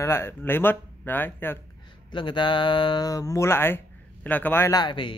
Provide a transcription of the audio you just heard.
Lại lấy mất. Đấy, thế là người ta mua lại. Thế là các bác lại phải.